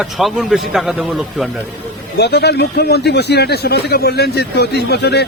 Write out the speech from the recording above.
6 গুণ বেশি টাকা দেবো লক্ষ্মী ভান্ডারে। গতকাল মুখ্যমন্ত্রী বসিরহাটের সভা থেকে বললেন যে 34 বছরে।